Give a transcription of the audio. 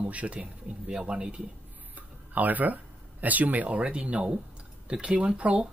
Shooting in VR180. However, as you may already know, the K1 Pro